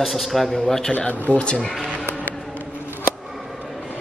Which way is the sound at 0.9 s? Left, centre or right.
Left.